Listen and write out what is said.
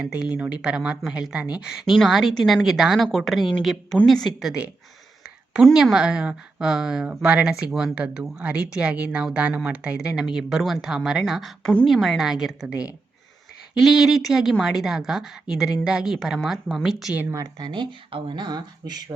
ಅಂತ ಇಲ್ಲಿ ನೋಡಿ ಪರಮಾತ್ಮ ಹೇಳ್ತಾನೆ, ನೀನು ಆ ರೀತಿ ನನಗೆ ದಾನ ಕೊಟ್ಟರೆ ನಿನಗೆ ಪುಣ್ಯ ಸಿಗ್ತದೆ, ಪುಣ್ಯ ಮರಣ ಸಿಗುವಂಥದ್ದು. ಆ ರೀತಿಯಾಗಿ ನಾವು ದಾನ ಮಾಡ್ತಾ ಇದ್ದರೆ ನಮಗೆ ಬರುವಂತಹ ಮರಣ ಪುಣ್ಯ ಮರಣ ಆಗಿರ್ತದೆ. ಇಲ್ಲಿ ಈ ರೀತಿಯಾಗಿ ಮಾಡಿದಾಗ ಇದರಿಂದಾಗಿ ಪರಮಾತ್ಮ ಮೆಚ್ಚಿ ಏನು ಮಾಡ್ತಾನೆ, ಅವನ ವಿಶ್ವ.